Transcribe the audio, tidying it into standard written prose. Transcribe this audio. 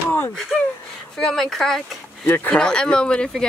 Forgot my crack. Your crack? You know Emma wouldn't forget.